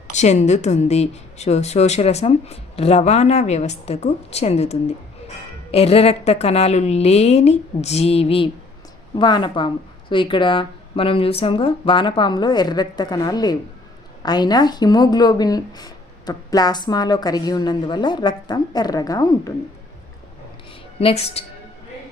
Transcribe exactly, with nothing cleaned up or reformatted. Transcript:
చెందుతుంది. శో శోషరసం రవాణా వ్యవస్థకు చెందుతుంది. ఎర్ర రక్త కణాలు లేని జీవి వానపాము. సో ఇక్కడ మనం చూసాంగా, వానపాములో ఎర్ర రక్త కణాలు లేవు. అయినా హిమోగ్లోబిన్ ప్లాస్మాలో కరిగి ఉన్నందువల్ల రక్తం ఎర్రగా ఉంటుంది. నెక్స్ట్.